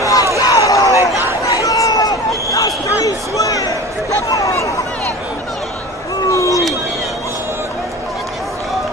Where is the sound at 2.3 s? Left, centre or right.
Left.